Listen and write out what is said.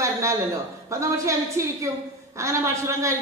വരണല്ലോ. അപ്പം നമ്മൾ ക്ഷമിച്ചിരിക്കും. അങ്ങനെ ഭക്ഷണം കഴി.